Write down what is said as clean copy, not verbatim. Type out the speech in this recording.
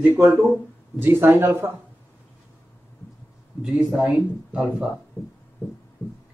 Equal to g sine alpha, g sine alpha.